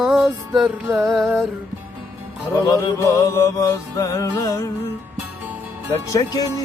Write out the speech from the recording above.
Derler. Karaları bağlamaz derler. Dert çekeni.